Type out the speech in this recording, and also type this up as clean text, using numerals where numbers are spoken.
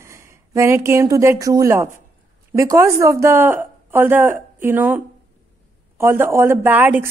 When it came to their true love, because of all the bad.